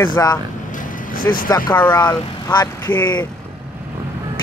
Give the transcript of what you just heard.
Sister Carol, Hot K.